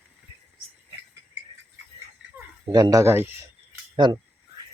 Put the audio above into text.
Ganda, guys. Yan.